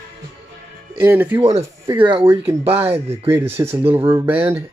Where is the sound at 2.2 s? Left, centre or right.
Centre.